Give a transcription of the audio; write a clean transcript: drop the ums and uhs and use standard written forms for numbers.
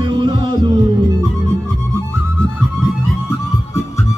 U radu.